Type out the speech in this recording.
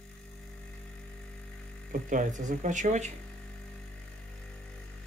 Пытается закачивать.